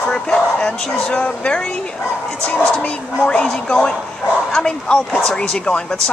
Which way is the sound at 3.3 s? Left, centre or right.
Centre.